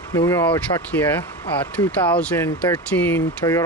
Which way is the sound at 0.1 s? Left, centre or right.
Centre.